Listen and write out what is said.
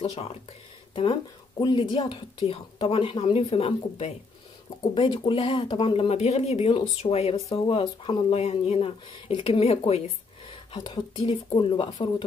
لشعرك. تمام. كل دي هتحطيها، طبعا إحنا عاملين في مقام كوباية، الكوباية دي كلها طبعا لما بيغلي بينقص شوية، بس هو سبحان الله يعني هنا الكمية كويس. هتحطي لي في كله بقى فروه.